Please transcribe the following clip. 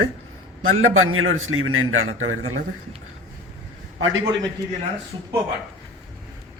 നല്ല ഭംഗിയുള്ള ഒരു സ്ലീവിന് എൻഡാണ് കേട്ടോ വരുന്നുള്ളത്. അടിപൊളി മെറ്റീരിയലാണ്, സൂപ്പറാണ്.